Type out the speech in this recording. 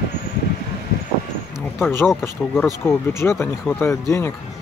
Вот так жалко, что у городского бюджета не хватает денег.